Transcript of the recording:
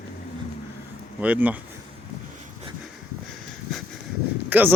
Видно.